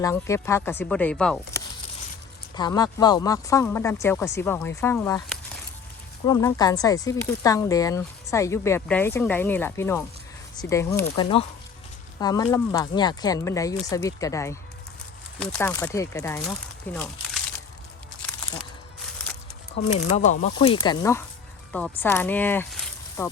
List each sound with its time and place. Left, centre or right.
0.0 s speech: centre
2.6 s speech: centre
6.2 s speech: centre
11.0 s speech: left; by 17.4 s centre
19.9 s speech: left